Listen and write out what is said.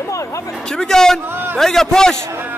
Keep it going. There you go. Push.